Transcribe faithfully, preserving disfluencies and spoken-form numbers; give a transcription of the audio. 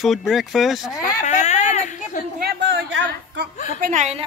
Food breakfast. เปเปอร์นะเก็บ table จะเอาเขาไปไหนนะ?